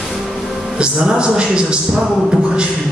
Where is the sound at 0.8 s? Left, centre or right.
Centre.